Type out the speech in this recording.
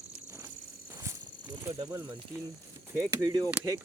लोक डबल म्हणतील fake video, fake.